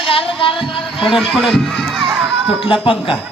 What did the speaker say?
पडल पडल, तुटला पंखा.